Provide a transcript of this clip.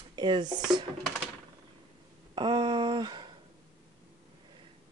Is